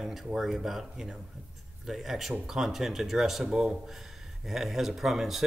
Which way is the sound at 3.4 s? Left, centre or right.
Centre.